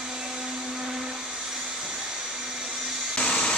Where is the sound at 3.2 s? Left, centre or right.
Centre.